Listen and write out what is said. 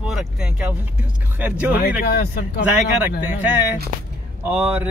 वो रखते हैं, क्या बोलते हैं उसको, खैर जो भी रखते हैं, जायका रखते हैं, खैर। और।